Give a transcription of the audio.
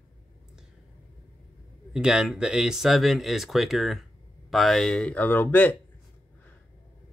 Again, the A7 is quicker by a little bit.